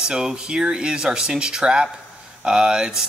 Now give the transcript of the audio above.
So here is our Cinch trap. It's